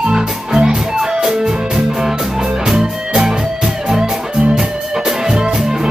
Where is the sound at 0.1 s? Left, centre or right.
Centre.